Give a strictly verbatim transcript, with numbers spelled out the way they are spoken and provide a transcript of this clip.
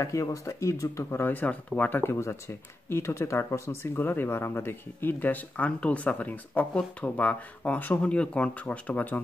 একই অবস্থা, ইট যুক্ত করা হয়েছে, অর্থাৎ ওয়াটারকে বোঝাচ্ছে। ইট হচ্ছে third person singular. এবার আমরা দেখি, it dash untold sufferings, অকথ্য বা অসহনীয় কণ্ঠ কষ্ট বা।